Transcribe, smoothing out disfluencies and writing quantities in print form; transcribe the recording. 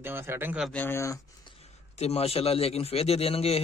سیٹنگ کردیاں ہویاں تے ماشاءاللہ لیکن فیر دے دین گے۔